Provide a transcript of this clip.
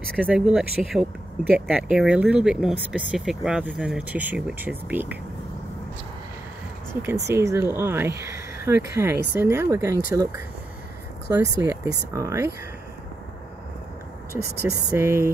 Because they will actually help get that area a little bit more specific rather than a tissue which is big. So you can see his little eye. Okay, so now we're going to look closely at this eye just to see.